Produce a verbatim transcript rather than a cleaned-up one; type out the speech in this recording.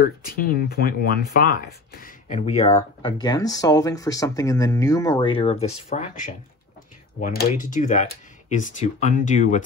thirteen point one five. And we are again solving for something in the numerator of this fraction. One way to do that is to undo what's